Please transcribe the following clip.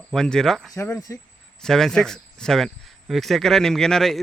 10 76 767. ವೀಕ್ಷಕರೇ, ನಿಮ್ಗೇನಾರ.